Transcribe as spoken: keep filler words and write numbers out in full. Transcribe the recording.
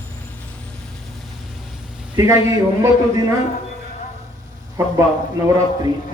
ಹೀಗಾಗಿ ಒಂಬತ್ತು ದಿನ ಹಬ್ಬ ನವರಾತ್ರಿ.